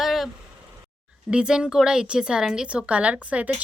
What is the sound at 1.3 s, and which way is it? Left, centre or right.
Speech, centre.